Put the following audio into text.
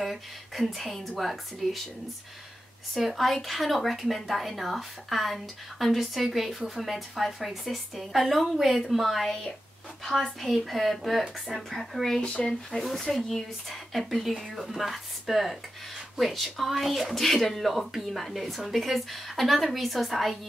Contains work solutions. So I cannot recommend that enough, and I'm just so grateful for Mentafy for existing. Along with my past paper books and preparation, I also used a blue maths book, which I did a lot of BMAT notes on, because another resource that I